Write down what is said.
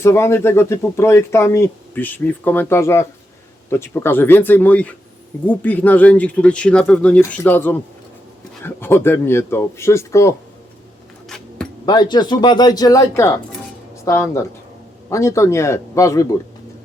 Zainteresowany tego typu projektami, pisz mi w komentarzach, to Ci pokażę więcej moich głupich narzędzi, które Ci się na pewno nie przydadzą. Ode mnie to wszystko. Dajcie suba, dajcie lajka. Standard. A nie to nie, wasz wybór.